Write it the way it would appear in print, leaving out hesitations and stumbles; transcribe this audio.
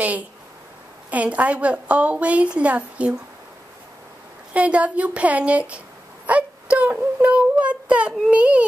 And I will always love you. I love you, Panic. I don't know what that means.